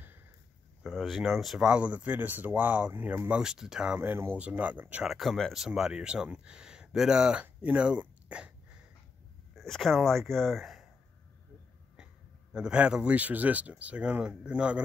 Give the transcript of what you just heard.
Because, you know, survival of the fittest is the wild. You know, most of the time animals are not going to try to come at somebody or something. That, you know, it's kind of like the path of least resistance. They're not going